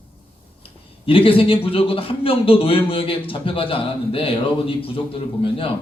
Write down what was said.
이렇게 생긴 부족은 한 명도 노예무역에 잡혀가지 않았는데 여러분 이 부족들을 보면요.